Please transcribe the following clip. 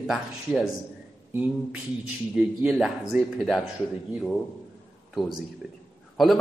بخشی از این پیچیدگی لحظه پدرشدگی رو توضیح بدیم. حالا.